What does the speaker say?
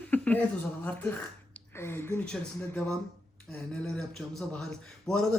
Evet, o zaman artık gün içerisinde devam, neler yapacağımıza bakarız. Bu arada.